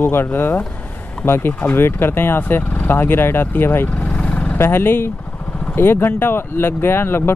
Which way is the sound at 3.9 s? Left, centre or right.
Left.